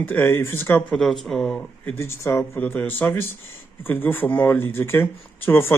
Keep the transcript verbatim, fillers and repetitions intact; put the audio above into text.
A physical product or a digital product or your service, you could go for more leads. Okay, so for